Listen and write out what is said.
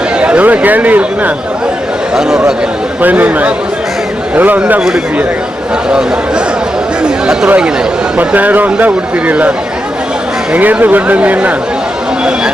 எவ்வளோ கேள்வி இருக்குண்ணா? 11 ரூபா கேள்வி. 11,000. எவ்வளோ வந்தால் கொடுப்பீங்க? 10 ரூபா வந்தா 10 ரூபாய்க்குண்ணே. 10,000 ரூபா வந்தால் கொடுத்துருவீங்களா? எங்கேருந்து கொண்டு வந்தீங்கன்னா?